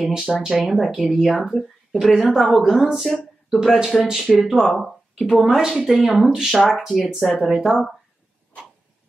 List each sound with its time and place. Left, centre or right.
0.0 s speech: centre
5.6 s speech: centre
5.9 s speech: centre